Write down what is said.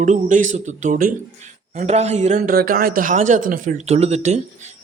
உடை சுத்தத்தோடு நன்றாக 2 ரக்காயத்து ஹாஜாத் நஃபில் தொழுதுட்டு.